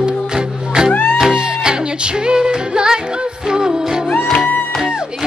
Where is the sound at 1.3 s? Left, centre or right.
Right.